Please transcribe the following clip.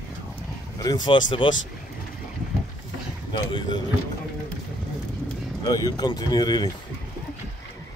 Reel faster, boss. No, you continue reeling.